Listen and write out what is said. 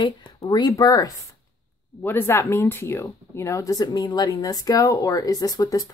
Rebirth. What does that mean to you? You know, does it mean letting this go, or is this what this